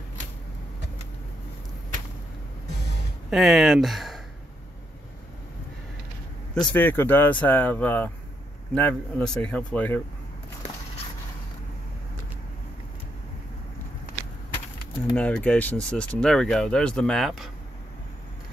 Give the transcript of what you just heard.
And this vehicle does have, let's see, hopefully here, navigation system. There we go. There's the map.